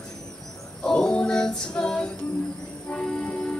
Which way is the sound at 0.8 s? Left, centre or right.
Centre.